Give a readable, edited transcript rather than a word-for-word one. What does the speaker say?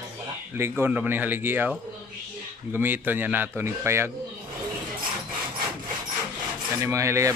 Ligon ra man ning haligi aw. Gamiton niya nato ning payag. Kani mga haligi.